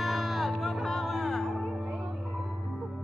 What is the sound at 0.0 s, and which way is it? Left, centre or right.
Music, centre.